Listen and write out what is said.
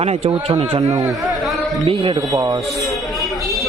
અને 1496 B grade કપાસ.